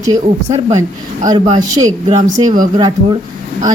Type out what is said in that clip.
उपसरपंच अरबाज शेख, ग्रामसेवक राठोड.